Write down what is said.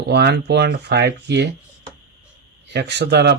1.5 কে 100 দ্বারা।